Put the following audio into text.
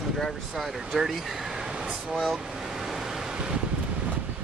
On the driver's side are dirty, soiled.